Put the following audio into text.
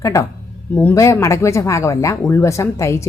കേട്ടോ. മുമ്പേ മടക്കി വെച്ച ഭാഗമല്ല, ഉൾവശം തയ്ച്ച്.